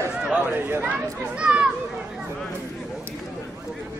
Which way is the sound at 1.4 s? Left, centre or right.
Centre.